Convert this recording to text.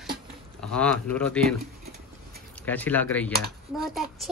हाँ नूरुद्दीन, कैसी लग रही है? बहुत अच्छी।